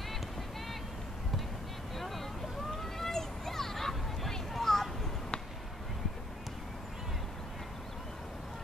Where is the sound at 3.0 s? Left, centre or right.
Centre.